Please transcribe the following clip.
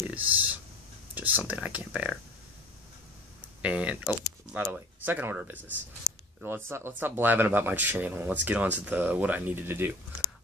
Is just something I can't bear. And, oh, by the way, second order of business. Let's stop blabbing about my channel. Let's get on to what I needed to do.